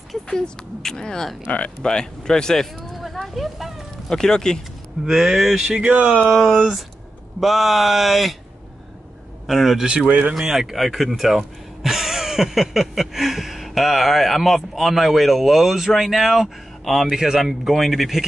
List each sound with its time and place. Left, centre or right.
0.1 s speech: centre
1.5 s speech: left
1.9 s speech: centre
3.0 s a sound: centre
4.1 s speech: centre
5.0 s speech: centre
5.9 s speech: right
7.3 s speech: centre
9.5 s speech: centre